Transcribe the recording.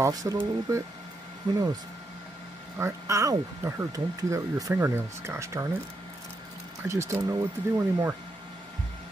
Offset a little bit? Who knows? Ow! Not her. Don't do that with your fingernails. Gosh darn it. I just don't know what to do anymore.